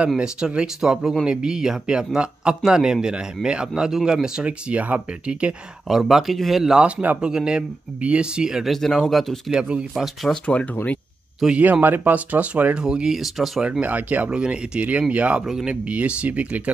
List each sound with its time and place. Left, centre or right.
0.2 s speech: centre
4.4 s speech: right
5.9 s speech: centre
7.2 s speech: centre
8.6 s speech: centre
9.5 s speech: centre
10.4 s speech: left
11.5 s speech: right
12.7 s speech: centre
13.7 s speech: right
15.4 s speech: centre
15.7 s speech: right